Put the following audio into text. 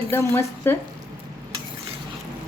एकदम मस्त.